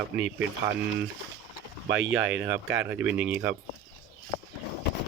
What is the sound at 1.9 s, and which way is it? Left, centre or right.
Speech, right.